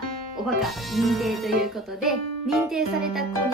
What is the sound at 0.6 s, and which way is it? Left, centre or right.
Music, centre.